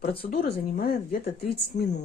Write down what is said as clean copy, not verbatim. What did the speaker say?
Процедура занимает где-то 30 минут.